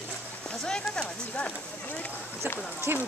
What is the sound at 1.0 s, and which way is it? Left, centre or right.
Speech, left.